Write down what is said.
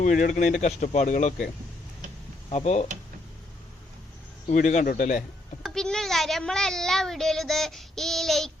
Video എടുക്കണതിന്റെ കഷ്ടപ്പാടുകളൊക്കെ. അപ്പോൾ video കണ്ടോട്ടെ അല്ലേ? പിന്നെ ഒരു കാര്യം, നമ്മളെല്ലാ വീഡിയോയിലും ഇത് ഈ ലൈക്ക്.